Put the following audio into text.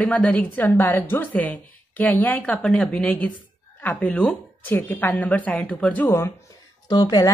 દરેક જણ બાળક જોશે કે અહીંયા એક આપણને અભિનય ગીત આપેલું છે, તે પાન નંબર 60 ઉપર જુઓ તો પહેલા.